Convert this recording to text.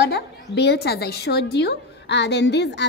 Built as I showed you. Then these are